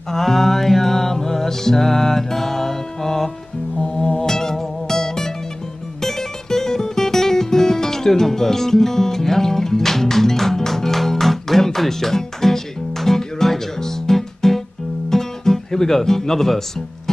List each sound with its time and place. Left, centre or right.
0.1 s music: centre
3.8 s music: left
15.0 s guitar: centre